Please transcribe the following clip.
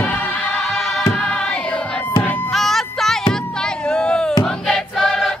Asai, asai, yo.